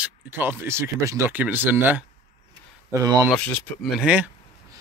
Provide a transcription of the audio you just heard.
You can't fit your commission documents in there. Never mind, I'll have to just put them in here.